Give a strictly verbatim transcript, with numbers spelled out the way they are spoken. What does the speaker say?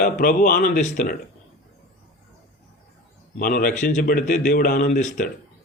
ప్రభు ఆనందిస్తున్నాడు. మనం రక్షించబడితే దేవుడు ఆనందిస్తాడు.